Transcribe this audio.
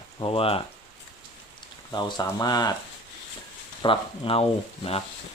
เพราะว่า เราสามารถ ปรับเงานะ